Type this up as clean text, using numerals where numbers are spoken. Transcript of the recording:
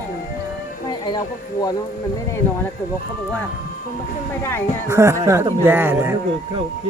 ไม่ไอเราก็กลัวเนาะมันไม่แน่นอนนะเกิดว่าเขาบอกว่าคุณมาขึ้นไม่ได้เนี่ย ต้อง แย่เลย ก็คือเข้า